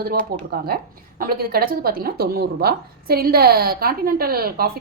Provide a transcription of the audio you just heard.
ரூபா போட்டிருக்காங்க. நம்மளுக்கு இது கிடச்சது பார்த்தீங்கன்னா 90 ரூபா. சரி, இந்த கான்டினென்டல் காஃபி.